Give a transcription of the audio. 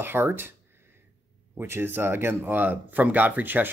Heart, which is, again, from Godfrey Cheshire.